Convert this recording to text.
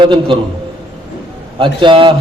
अभिवादन करून आजच्या.